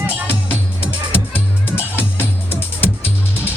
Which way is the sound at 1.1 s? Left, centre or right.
Left.